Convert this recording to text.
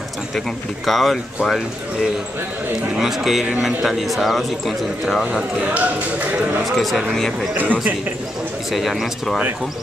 Bastante complicado, el cual tenemos que ir mentalizados y concentrados a que tenemos que ser muy efectivos y sellar nuestro arco.